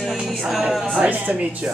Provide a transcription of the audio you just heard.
Nice to meet you.